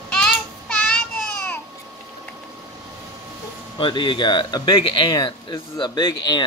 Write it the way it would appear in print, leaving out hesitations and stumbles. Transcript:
What do you got? A big ant. This is a big ant.